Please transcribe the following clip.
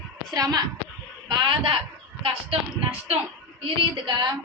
శ్రమ, బాధ, కష్టం, నష్టం ఈ రీతిగా.